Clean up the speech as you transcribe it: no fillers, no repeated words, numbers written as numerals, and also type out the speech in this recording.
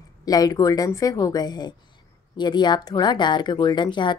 Light golden से हो गए हैं। यदि आप थोड़ा डार्क गोल्डन चाहते।